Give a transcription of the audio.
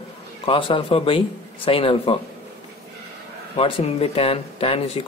Cos alpha by sin alpha. What's meant by tan? Tan is